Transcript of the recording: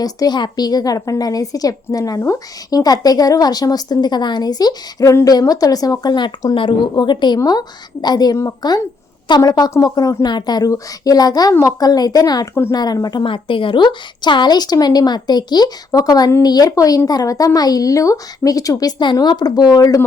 చేస్తూ హ్యాపీగా గడపండి అనేసి చెప్తున్నాను. ఇంకా అత్తయ్య గారు వర్షం వస్తుంది కదా అనేసి రెండేమో తులసి మొక్కలు నాటుకున్నారు. ఒకటేమో అదేం మొక్క, తమలపాకు మొక్కను ఒకటి నాటారు. ఇలాగా మొక్కలను అయితే నాటుకుంటున్నారు అనమాట మా అత్తయ్య గారు. చాలా ఇష్టమండి మా అత్తయ్యకి. ఒక 1 ఇయర్ పోయిన తర్వాత మా ఇల్లు మీకు చూపిస్తాను. అప్పుడు బోల్డ్.